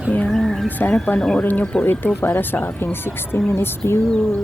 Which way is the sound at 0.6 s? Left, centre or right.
Left.